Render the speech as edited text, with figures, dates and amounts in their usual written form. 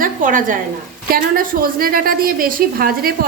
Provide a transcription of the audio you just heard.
করা যায় না, কেননা সজনে ডাঁটা দিয়ে বেশি ভাজলে।